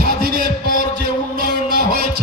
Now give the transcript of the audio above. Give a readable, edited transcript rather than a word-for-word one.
স্বাধীনের পর যে উন্নয়ন না হয়েছে।